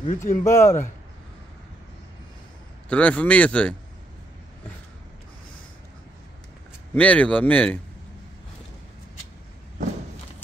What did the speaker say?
Viti mbarë. Të rrojnë fëmijët, thoj. Meri, vlla, meri.